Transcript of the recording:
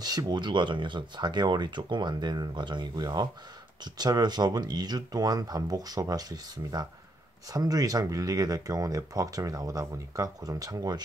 15주 과정에서 4개월이 조금 안 되는 과정이고요. 주차별 수업은 2주 동안 반복 수업할 수 있습니다. 3주 이상 밀리게 될 경우는 F학점이 나오다 보니까 그 점 참고해.